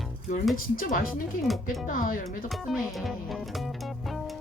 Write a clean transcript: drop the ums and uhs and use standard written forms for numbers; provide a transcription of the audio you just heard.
열매 진짜 맛있는 케이크 먹겠다. 열매 덕분에.